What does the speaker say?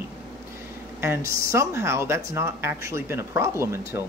And somehow that's not actually been a problem until